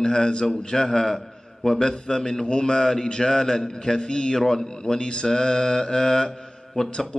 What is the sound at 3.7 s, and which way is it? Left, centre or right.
Speech, centre.